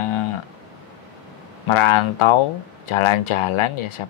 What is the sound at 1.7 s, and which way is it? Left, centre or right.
Speech, left.